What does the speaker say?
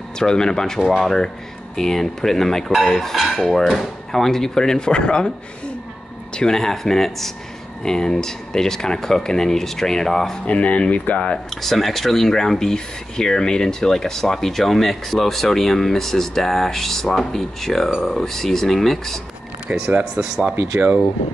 Throw them in a bunch of water and put it in the microwave for, how long did you put it in for, Robin? 2.5 minutes. And they just kind of cook, and then you just drain it off. And then we've got some extra lean ground beef here made into like a sloppy Joe mix. Low sodium Mrs. Dash Sloppy Joe seasoning mix. Okay, so that's the Sloppy Joe.